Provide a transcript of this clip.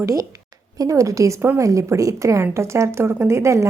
പിന്നെ 1 ടീസ്പൂൺ മല്ലിപ്പൊടി. ഇത്രയാണ് കേട്ടോ ചേർത്ത് കൊടുക്കുന്നത്. ഇതെല്ലാം.